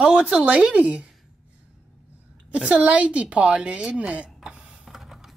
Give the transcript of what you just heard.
Oh, it's a lady. It's a lady pilot, isn't it?